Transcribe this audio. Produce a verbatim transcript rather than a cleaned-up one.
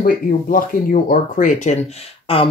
With you, blocking you, or creating um,